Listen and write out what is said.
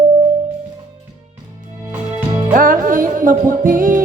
Kahit maputi.